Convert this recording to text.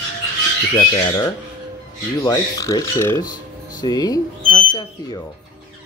Is that better? You like scritches. See? How's that feel?